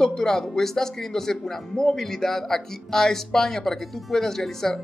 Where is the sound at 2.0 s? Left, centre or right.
Centre.